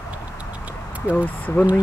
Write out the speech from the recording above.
І ось вони.